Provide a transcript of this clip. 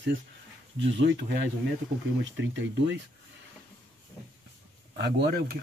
Vocês, R$ 18 o metro, eu comprei uma de 32. Agora o que